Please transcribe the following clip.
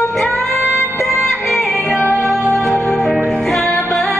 たたえよ。